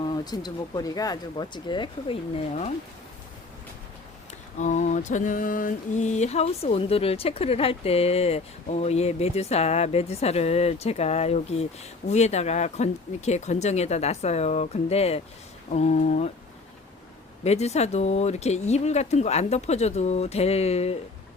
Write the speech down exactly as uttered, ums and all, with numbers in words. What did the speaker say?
어, 진주 목걸이가 아주 멋지게 크고 있네요. 어, 저는 이 하우스 온도를 체크를 할 때, 어, 얘 메두사, 메두사를 제가 여기 위에다가 건, 이렇게 건정에다 놨어요. 근데, 어, 메두사도 이렇게 이불 같은 거 안 덮어줘도 될.